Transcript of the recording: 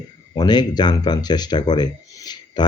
অনেক জান প্রাণ চেষ্টা করে।